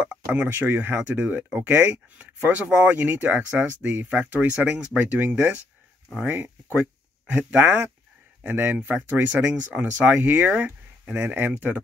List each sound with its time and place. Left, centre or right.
0.3 s speech: right